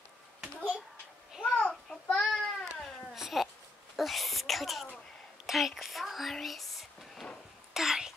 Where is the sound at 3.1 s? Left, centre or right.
Centre.